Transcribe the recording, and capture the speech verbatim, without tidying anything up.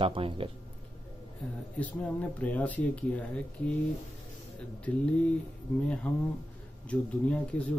पाएँ अगर। इसमें हमने प्रयास ये किया है कि दिल्ली में हम जो दुनिया के जो।